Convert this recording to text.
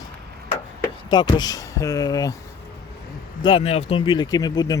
Також даний автомобіль, який ми будемо